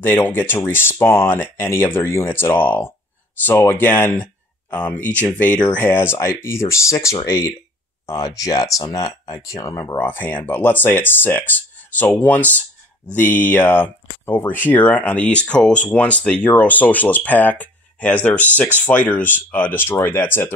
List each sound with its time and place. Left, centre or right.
0.0 s speech: left
5.9 s speech: left
8.1 s speech: left
9.9 s speech: left